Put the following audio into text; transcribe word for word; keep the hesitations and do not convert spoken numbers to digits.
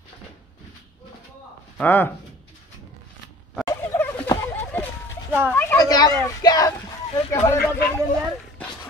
हाँ।